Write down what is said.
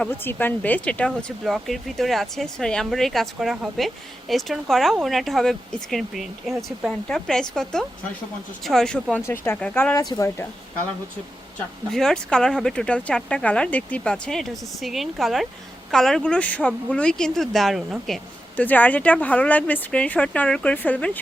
Chip and best. এটা হচ্ছে ব্লকের ভিতরে আছে, সরি, এমব্রয়ডারি কাজ করা হবে, স্টোন করা, ওনাটা হবে স্ক্রিন প্রিন্ট। এ হচ্ছে প্যান্টটা। প্রাইস কত? 650। 650 টাকা। কালার আছে কয়টা? কালার হচ্ছে চারটা। ভিউয়ার্স, কালার হবে টোটাল চারটা কালার, দেখতেই পাচ্ছেন। এটা হচ্ছে sea green colour. কালারগুলো সবগুলোই কিন্তু দারুণ। ওকে, তো যার যেটা ভালো লাগবে স্ক্রিনশট অর্ডার করে ফেলবেন।